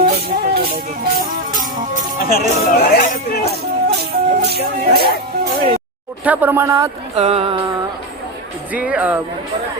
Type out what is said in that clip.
मोठ्या प्रमाणात जे.